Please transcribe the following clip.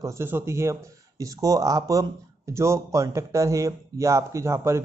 Process होती है। इसको आप जो कॉन्ट्रैक्टर है या आपके जहाँ पर।